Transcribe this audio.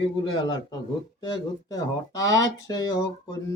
বলে এলাক। তো ঘুরতে ঘুরতে হঠাৎ সেই হোক।